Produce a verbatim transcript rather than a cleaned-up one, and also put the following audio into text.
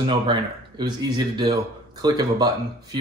A no-brainer. It was easy to do. Click of a button. Few